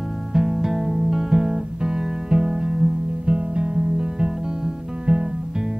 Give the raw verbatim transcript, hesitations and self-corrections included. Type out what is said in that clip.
(no speech)